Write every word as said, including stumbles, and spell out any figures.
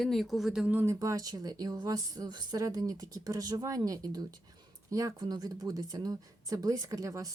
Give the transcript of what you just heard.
Яку ви давно не бачили, і у вас всередині такі переживання йдуть. Як воно відбудеться? Ну, це близька для вас.